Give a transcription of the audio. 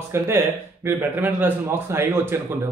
కంటే మీరు బెటర్మెంట్ రాసిన మార్క్స్ హైగా వచ్చాయి అనుకోండి.